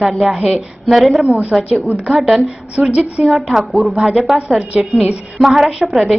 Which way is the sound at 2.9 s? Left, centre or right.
Right.